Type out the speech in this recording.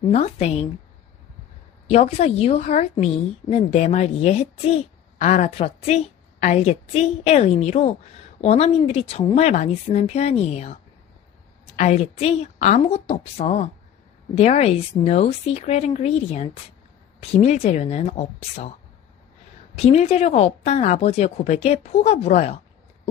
Nothing. 여기서 you heard me는 내 말 이해했지? 알아들었지? 알겠지? 의 의미로 원어민들이 정말 많이 쓰는 표현이에요. 알겠지? 아무것도 없어. There is no secret ingredient. 비밀 재료는 없어. 비밀 재료가 없다는 아버지의 고백에 포가 물어요.